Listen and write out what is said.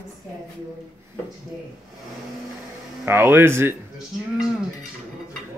Schedule each day. How is it?